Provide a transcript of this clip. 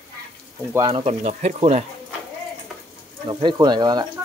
Hôm qua nó còn ngập hết khu này. Ngập hết khu này các bác ạ.